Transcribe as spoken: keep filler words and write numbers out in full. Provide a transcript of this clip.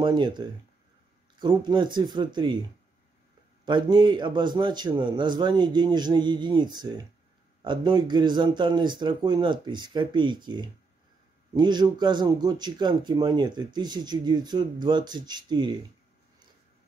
Монеты. Крупная цифра три. Под ней обозначено название денежной единицы. Одной горизонтальной строкой надпись «Копейки». Ниже указан год чеканки монеты тысяча девятьсот двадцать четыре.